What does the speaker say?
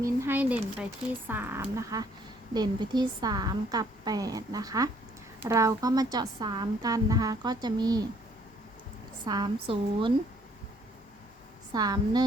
มิ้นให้เด่นไปที่ 3 นะคะ เด่นไปที่ 3 กับ 8 นะคะ เราก็มาเจาะ 3 กันนะคะ ก็จะมี 30 31